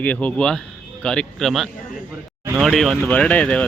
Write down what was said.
ಹೋಗುವ ಕಾರ್ಯಕ್ರಮ ನೋಡಿ. ಒಂದು ಬರ್ಡೇ ಇದೆ.